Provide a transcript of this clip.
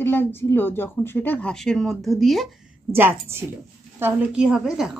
লাগছিল যখন সেটা ঘাসের মধ্য দিয়ে যাচ্ছিল। তাহলে কি হবে দেখো।